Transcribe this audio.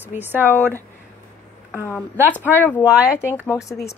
To be sewed. That's part of why I think most of these